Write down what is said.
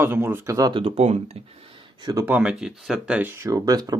Одразу можу сказати, доповнити щодо пам'яті, це те, що без проблем.